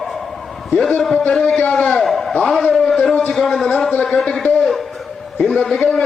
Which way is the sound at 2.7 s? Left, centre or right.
Centre.